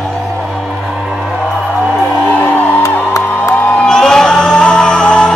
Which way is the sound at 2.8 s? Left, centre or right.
Left.